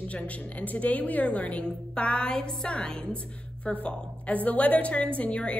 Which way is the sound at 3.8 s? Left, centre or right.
Left.